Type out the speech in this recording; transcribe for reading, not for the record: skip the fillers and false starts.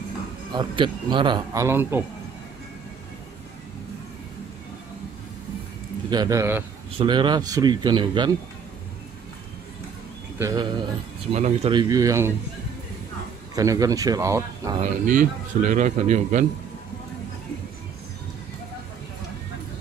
Arcade Mara Alonto. Kita ada Selera Sri Caniogan. Kita semalam kita review yang Caniogan Shell Out. Nah, ini Selera Caniogan.